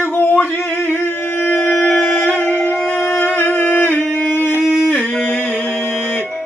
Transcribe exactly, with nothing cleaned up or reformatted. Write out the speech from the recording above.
ごじ。